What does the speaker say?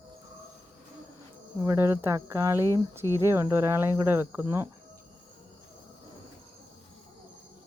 ഇവിടെ ഒരു തക്കാളിയും ചീരയും ഉണ്ട്, ഒരാളെയും കൂടെ വെക്കുന്നു.